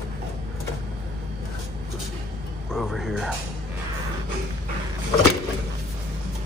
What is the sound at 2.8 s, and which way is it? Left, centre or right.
Speech, centre.